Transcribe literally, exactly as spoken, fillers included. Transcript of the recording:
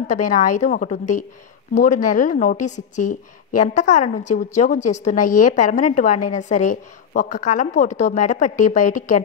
ఆయుధం ఒకటి ఉంది. మూడు నెలల నోటీస్ ఇచ్చి ఎంతకాలం నుంచి ఉద్యోగం చేస్తున్న ఏ పెర్మనెంట్ వాడినైనా సరే ఒక్క కలం పోటుతో మెడపట్టి బయటికి.